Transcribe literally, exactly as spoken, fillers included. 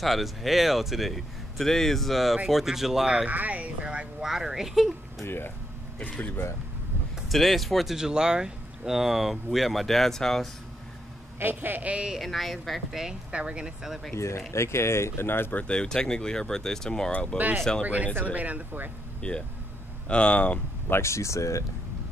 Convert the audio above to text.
Hot as hell today. Today is uh, fourth Like, my, of July. My eyes are like watering. Yeah, it's pretty bad. Today is fourth of July. Um, we at my dad's house. A K A Anaya's birthday that we're gonna celebrate today. Yeah, A K A Anaya's birthday. Technically, her birthday's tomorrow, but, but we celebrate we're gonna celebrate on the fourth. Yeah. Um, like she said.